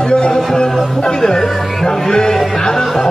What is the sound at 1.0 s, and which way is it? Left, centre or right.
Speech, left.